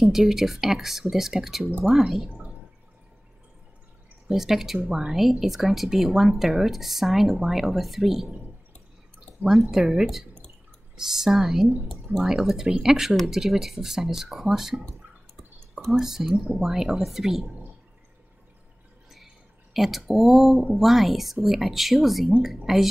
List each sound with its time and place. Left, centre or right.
0.0 s speech: centre
2.2 s drip: centre
4.3 s speech: centre
9.4 s speech: centre
11.0 s speech: centre
15.8 s speech: centre
19.7 s speech: centre